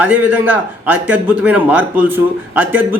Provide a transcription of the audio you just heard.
అదేవిధంగా అత్యద్భుతమైన మార్పుల్స్, అత్యద్భుత.